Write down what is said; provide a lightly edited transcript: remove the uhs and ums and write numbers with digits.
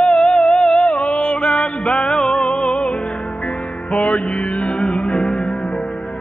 Golden bells for you.